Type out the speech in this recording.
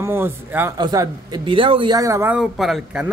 O sea, el video que ya grabado para el canal.